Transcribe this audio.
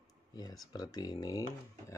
Ya, seperti ini.